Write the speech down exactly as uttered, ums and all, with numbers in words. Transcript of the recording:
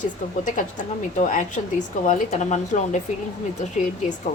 చేసుకోకపోతే ఖచ్చితంగా మీతో యాక్షన్ తీసుకోవాలి. తన మనసులో ఉండే ఫీలింగ్స్ మీతో షేర్ చేసుకోవాలి.